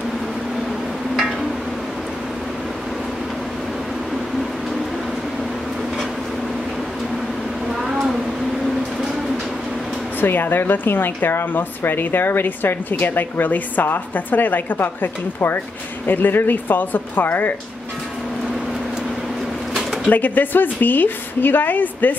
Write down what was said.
They're looking like they're almost ready. They're already starting to get really soft. That's what I like about cooking pork. It literally falls apart. If this was beef, you guys, this